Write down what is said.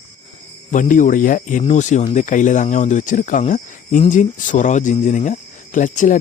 வண்டியுடைய என்ஓசி வந்து கையில் தாங்க வந்து வச்சுருக்காங்க. இன்ஜின் ஸ்வராஜ் இன்ஜினுங்க. கிளச்சில்.